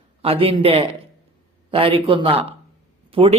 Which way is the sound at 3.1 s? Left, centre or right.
Right.